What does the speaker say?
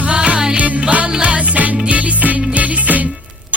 Halin valla sen delisin delisin.